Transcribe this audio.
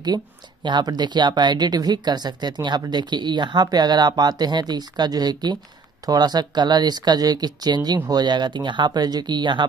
कि यहाँ पर देखिए आप एडिट भी कर सकते हैं। तो यहाँ पर देखिए यहाँ पे अगर आप आते हैं तो इसका जो है कि थोड़ा सा कलर इसका जो है कि चेंजिंग हो जाएगा। तो यहाँ पर जो कि यहाँ।